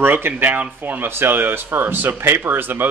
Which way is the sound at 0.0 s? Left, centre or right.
Right.